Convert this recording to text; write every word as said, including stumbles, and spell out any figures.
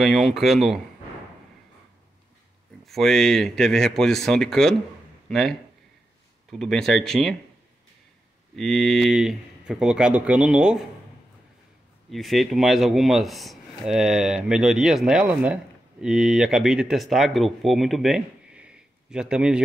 Ganhou um cano, foi, teve reposição de cano, né? Tudo bem certinho. E foi colocado o cano novo e feito mais algumas é, melhorias nela, né? E acabei de testar, grupou muito bem. Já estamos.